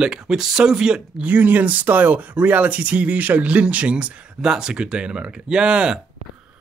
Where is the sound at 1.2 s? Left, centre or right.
Right.